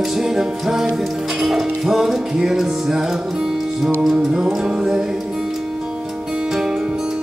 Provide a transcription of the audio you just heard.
Searching in private for the killer sound so lonely.